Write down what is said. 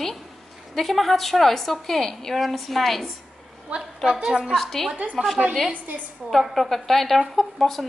দেখি মা, হাত সরাও। It's okay, your nice. টক ঝাল মিষ্টি মশলা দিয়ে টক টক একটা, এটা আমার খুব পছন্দ।